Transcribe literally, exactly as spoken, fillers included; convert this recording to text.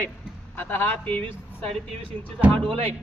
आता हा तेवीस साडे तेवीस इंचीचा हा ढोल आहे.